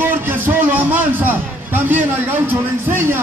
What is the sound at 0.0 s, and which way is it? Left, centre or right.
A man's voice, right.